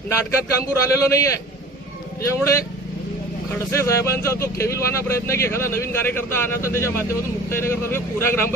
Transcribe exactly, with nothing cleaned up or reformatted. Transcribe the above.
नाटकात काम करून आलेलो नाही आहे. त्यामुळे खडसे साहेबांचा तो केविलवाना प्रयत्न की एखादा नवीन कार्यकर्ता आणायचा, त्याच्या माध्यमातून मुक्ताईनगर तालुक्यात पुरा ग्राम.